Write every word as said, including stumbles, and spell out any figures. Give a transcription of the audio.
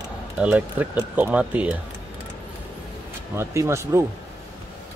Elektrik tapi kok mati ya? Mati Mas Bro.